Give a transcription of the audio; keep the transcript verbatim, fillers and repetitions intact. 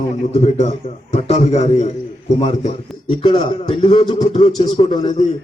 ముద్దుబిడ్డ పట్టాభి గారి కుమార్తె. ఇక్కడ పెళ్లి రోజు పుట్టినరోజు చేసుకోవడం అనేది.